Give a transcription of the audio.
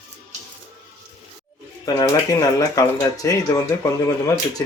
இப்போ எல்லாத்தையும் நல்லா கலந்தாச்சு. இது வந்து கொஞ்சம் கொஞ்சமாக பிச்சு.